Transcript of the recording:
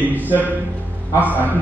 Himself as an.